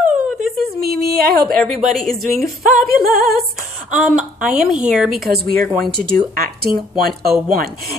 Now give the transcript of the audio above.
This is Mimi. I hope everybody is doing fabulous. I am here because we are going to do Acting 101.